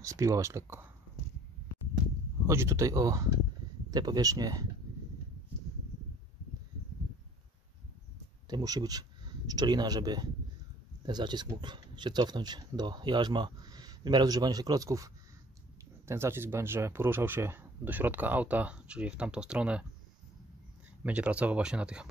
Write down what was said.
Spiłować lekko. Chodzi tutaj o tę powierzchnię. To musi być szczelina, żeby ten zacisk mógł się cofnąć do jarzma. W miarę zużywania się klocków ten zacisk będzie poruszał się do środka auta, czyli w tamtą stronę. Będzie pracował właśnie na tych